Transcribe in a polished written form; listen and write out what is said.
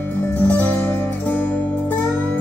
(no speech)